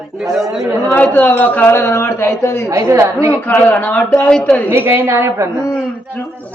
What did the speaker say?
అవుతుంది అవ్వ, కళ కనబడితే అవుతుంది. అవుతుందా? కళ కనబడితే అవుతుంది. నీకైందా అని ఎప్పుడన్నా?